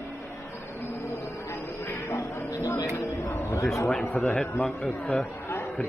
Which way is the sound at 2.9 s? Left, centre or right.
Left.